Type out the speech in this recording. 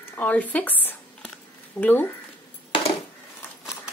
All fix glue.